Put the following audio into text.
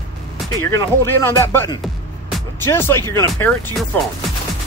Okay, you're gonna hold in on that button, just like you're gonna pair it to your phone.